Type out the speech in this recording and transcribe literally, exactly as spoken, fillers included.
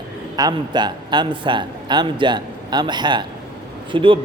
আমতা, আমসা, আমজা, আমহা, শুধু।